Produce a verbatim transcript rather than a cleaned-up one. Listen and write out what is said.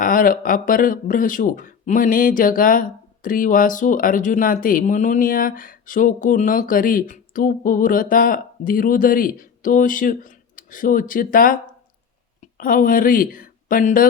अपभ्रंशु. म्हणे जगा त्रिवासु अर्जुना ते. म्हणुनिया शोकु न करी तू पुरता धीरु धरी. तो शोचिता आव्हारी. पंड.